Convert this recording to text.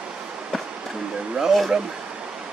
Can devour them.